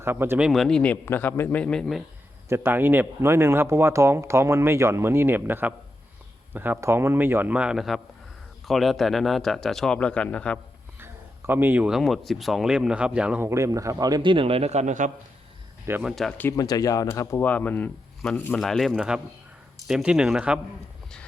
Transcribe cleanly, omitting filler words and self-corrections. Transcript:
ครับมันจะไม่เหมือนอีเนบนะครับไม่จะต่างอีเนบน้อยหนึ่งนะครับ เพราะว่าท้องมันไม่หย่อนเหมือนอีเนบนะครับ ท้องมันไม่หย่อนมากนะครับ ก็แล้วแต่นะจะชอบแล้วกันนะครับ ก็มีอยู่ทั้งหมด 12 เล่มนะครับ อย่างละ 6 เล่มนะครับ เอาเล่มที่ 1 เลยแล้วกันนะครับ เดี๋ยวมันจะคลิปมันจะยาวนะครับ เพราะว่ามันหลายเล่มนะครับ เล่มที่ 1 นะครับ